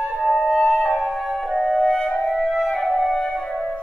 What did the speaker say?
(no speech)